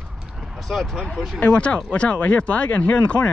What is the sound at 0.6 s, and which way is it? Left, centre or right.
Speech, centre.